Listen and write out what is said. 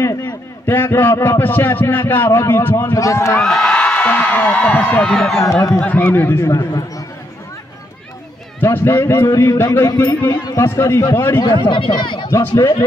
त्याग र तपस्या बिनाका रवि छन् यो देशमा, त्याग र तपस्या बिनाका रवि छन् यो देशमा। जसले चोरी डकैती तस्करी बढी गर्छ, जसले।